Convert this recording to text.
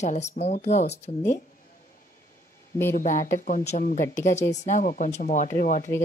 చాలా స్మూత్గా వస్తుంది. మీరు బ్యాటర్ కొంచెం గట్టిగా చేసినా కొంచెం వాటరీగా.